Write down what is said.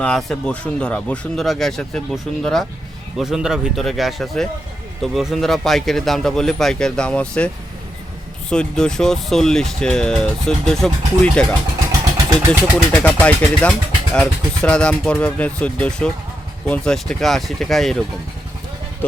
আছে বসুন্ধরা, বসুন্ধরা গ্যাস আছে, বসুন্ধরা ভিতরে গ্যাস আছে। তো বসুন্ধরা পাইকারি দামটা বলি, পাইকারি দাম আছে 1440, 1420 টাকা, 1420 টাকা পাইকারি দাম। আর খুচরা দাম পড়বে আপনার 1450 টাকা, 80 টাকা এরকম। তো।